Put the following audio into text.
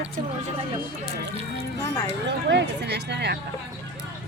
ওই জায়গায় যাবো কি করে? না না, এগুলো হয়ে গেছে ন্যাশনাল আঁকা।